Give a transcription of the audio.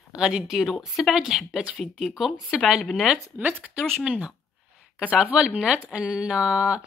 غادي ديروا 7 الحبات في يديكم، 7 البنات ما تكثروش منها. كتعرفوا البنات ان.